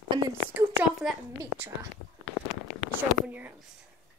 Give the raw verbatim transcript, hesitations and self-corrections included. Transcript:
And then scooch off of that and beach. Show up in your house.